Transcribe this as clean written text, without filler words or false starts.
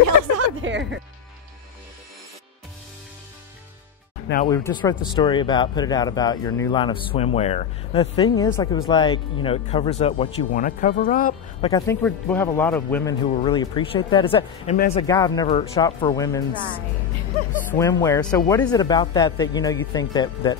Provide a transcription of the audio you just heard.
Else out there. Now, we just wrote the story about, put it out about your new line of swimwear. The thing is, like, it was like, you know, it covers up what you want to cover up. Like, I think we'll have a lot of women who will really appreciate that. Is that, and as a guy, I've never shopped for women's swimwear. So what is it about that that, you know, you think that